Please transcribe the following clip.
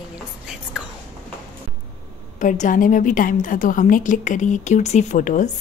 Let's go. पर जाने में भी टाइम था तो हमने क्लिक करी ये क्यूट सी फ़ोटोज़।